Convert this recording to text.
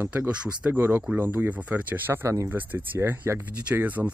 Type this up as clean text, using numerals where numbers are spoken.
2006 roku ląduje w ofercie Szafran Inwestycje. Jak widzicie, jest on